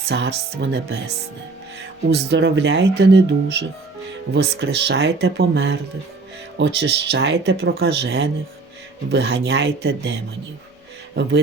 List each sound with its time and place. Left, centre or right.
0.1 s speech: right